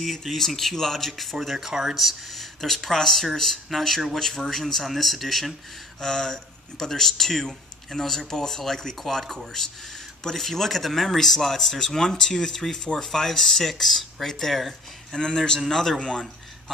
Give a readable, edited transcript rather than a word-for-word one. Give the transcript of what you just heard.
They're using QLogic for their cards. There's processors, not sure which versions on this edition, but there's two, and those are both likely quad cores. But if you look at the memory slots, there's 1, 2, 3, 4, 5, 6 right there, and then there's another one.